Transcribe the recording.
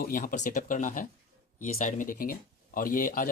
यहाँ पर सेटअप करना है, ये साइड में देखेंगे और ये आ।